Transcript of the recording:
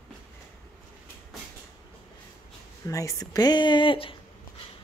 Nice bed.